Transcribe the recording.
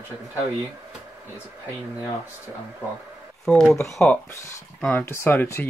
Which I can tell you is a pain in the ass to unclog. For the hops, I've decided to